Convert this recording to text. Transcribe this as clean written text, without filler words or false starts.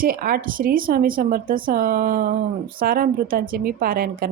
8 श्री स्वामी समर्थ सारामृतांचे मी पारायण करणार.